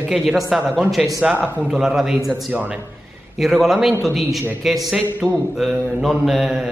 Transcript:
Perché gli era stata concessa appunto la rateizzazione. Il regolamento dice che se tu non